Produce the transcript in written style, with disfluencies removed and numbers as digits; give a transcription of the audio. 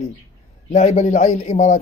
لعب للعين الإماراتي.